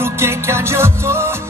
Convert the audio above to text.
O que que adiantou?